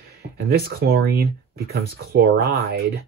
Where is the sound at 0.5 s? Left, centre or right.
Right.